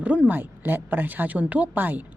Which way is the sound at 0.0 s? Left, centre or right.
Right.